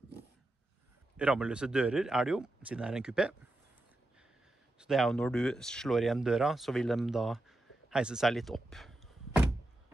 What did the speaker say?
Rammeløse dører er det jo, siden det er en kupé. Så det er jo når du slår igjen døra, så vil de da heise seg litt opp.